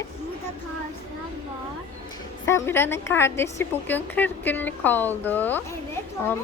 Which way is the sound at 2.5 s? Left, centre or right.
Centre.